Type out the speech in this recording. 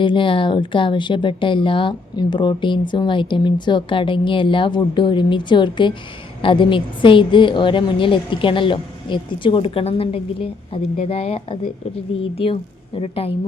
അവർക്ക് ആവശ്യപ്പെട്ട എല്ലാ പ്രോട്ടീൻസും വൈറ്റമിൻസും ഒക്കെ അടങ്ങിയ എല്ലാ ഫുഡും ഒരുമിച്ച് അവർക്ക് അത് മിക്സ് ചെയ്ത് ഓരെ മുന്നിൽ എത്തിക്കണമല്ലോ. എത്തിച്ചു കൊടുക്കണം എന്നുണ്ടെങ്കിൽ അതിന്റേതായ അത് ഒരു രീതിയും ഒരു ടൈമും.